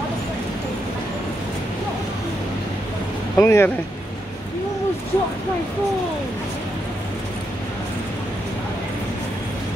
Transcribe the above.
Anong nangyari? You almost dropped my phone.